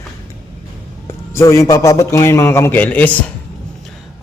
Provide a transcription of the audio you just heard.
So yung papabot ko ngayon, mga kamukil, is